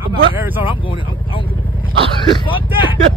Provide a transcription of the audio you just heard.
I'm out in Arizona. I'm going in. I don't give a fuck that.